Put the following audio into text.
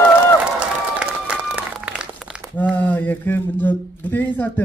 아, 예, 그 먼저 무대 인사 때.